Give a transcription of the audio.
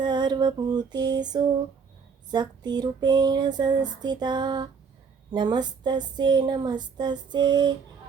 સર્વભૂતેષુ શક્તિરૂપેણ સંસ્થિતા, નમસ્તસ્યૈ નમસ્તસ્યૈ.